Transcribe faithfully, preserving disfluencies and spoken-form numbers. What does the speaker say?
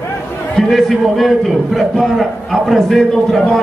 Que nesse momento prepara, apresenta um trabalho.